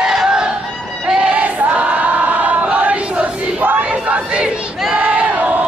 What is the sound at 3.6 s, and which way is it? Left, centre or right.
Battle cry, right.